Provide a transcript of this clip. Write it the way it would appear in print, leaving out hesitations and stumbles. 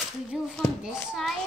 We do from this side.